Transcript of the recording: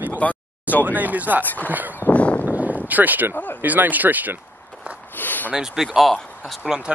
What sort of name is that? Tristan. His name's Tristan. My name's Big R. That's all I'm telling.